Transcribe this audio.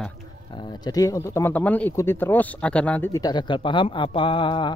Nah, jadi untuk teman-teman ikuti terus agar nanti tidak gagal paham apa.